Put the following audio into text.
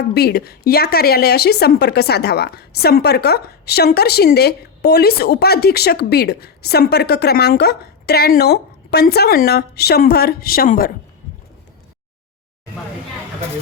बीड या कार्यालयाशी संपर्क साधावा. संपर्क: शंकर शिंदे, पोलीस उपाधीक्षक, बीड. संपर्क क्रमांक 9355100100.